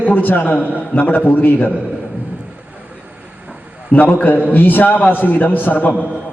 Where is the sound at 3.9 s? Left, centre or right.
Left.